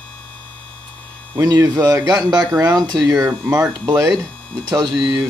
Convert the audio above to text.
When you've gotten back around to your marked blade that tells you